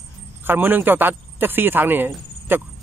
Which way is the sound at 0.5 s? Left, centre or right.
Right.